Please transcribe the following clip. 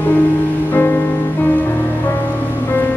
(no speech)